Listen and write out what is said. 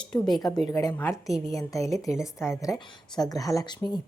ಎಷ್ಟು ಬೇಗ ಬಿಡುಗಡೆ ಮಾಡ್ತೀವಿ ಅಂತ ಇಲ್ಲಿ ತಿಳಿಸ್ತಾ ಇದ್ದಾರೆ. ಸೊ ಗೃಹಲಕ್ಷ್ಮಿ.